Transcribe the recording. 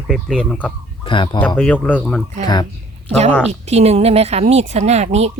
ไปเปลี่ยนนะครับ ครับพ่อ จะไปยกเลิกมัน ครับ ย้ำอีกทีหนึ่งได้ไหมคะ มีดสนากนี้